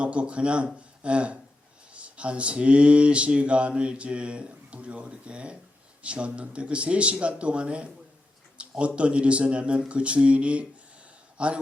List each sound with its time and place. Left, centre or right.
0.0 s speech: right
8.6 s a sound: right
9.0 s a man's voice: right